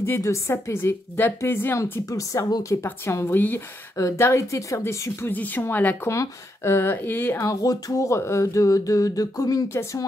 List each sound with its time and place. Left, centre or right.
0.0 s a woman's voice: left
1.8 s speech: left
3.3 s speech: left
3.9 s speech: left
5.3 s speech: left
6.0 s a woman's voice: left
7.3 s humming: left